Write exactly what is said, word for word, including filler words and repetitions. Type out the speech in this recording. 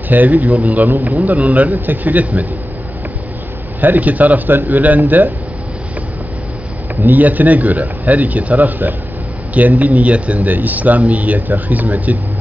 Tevil yolundan olduğundan onları da tekfir etmedi. Her iki taraftan ölen de niyetine göre, her iki taraf da kendi niyetinde İslamiyet'e hizmeti.